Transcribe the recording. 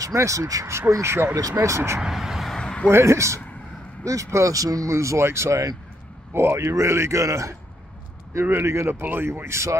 Message, screenshot of this message, where this person was like saying, "What, you're really gonna believe what he's saying?"